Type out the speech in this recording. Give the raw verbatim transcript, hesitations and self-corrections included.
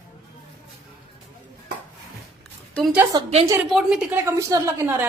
तुमच्या सगळ्यांचे रिपोर्ट मी तिकडे कमिशनरला घेणार आहे.